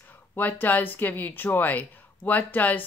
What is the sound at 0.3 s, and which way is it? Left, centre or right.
Speech, left.